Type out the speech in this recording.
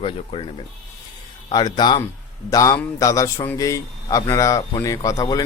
যোগাযোগ করে নেবেন। আর দাম দাদার সঙ্গেই আপনারা ফোনে কথা বলে।